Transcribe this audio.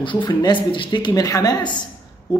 وشوف الناس بتشتكي من حماس.